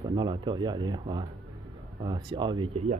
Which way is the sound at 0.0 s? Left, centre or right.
Centre.